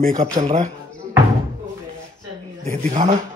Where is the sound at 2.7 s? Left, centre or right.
Right.